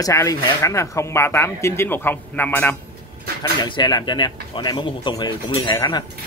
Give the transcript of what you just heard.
Xa liên hệ Khánh ha, 038 9910 535. Khánh nhận xe làm cho anh em. Còn anh em muốn phụ tùng thì cũng liên hệ Khánh ha.